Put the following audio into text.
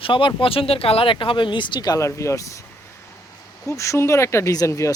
সবার পছন্দের কালার একটা হবে মিষ্টি কালার ভিউয়ার্স, খুব সুন্দর একটা ডিজাইন ভিউয়ার্স।